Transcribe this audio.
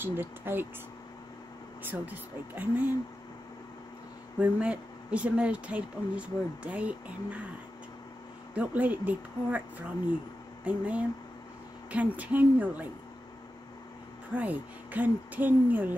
To takes, so to speak. Amen. We met, he said, meditate upon his word day and night. Don't let it depart from you. Amen. Continually pray. Continually.